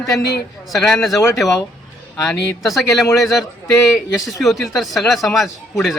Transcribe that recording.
त्यांनी सगळ्यांना जवळ ठेवावं आणि तसं केल्यामुळे जर ते यशस्वी होतील तर सगळा समाज पुढे जाईल.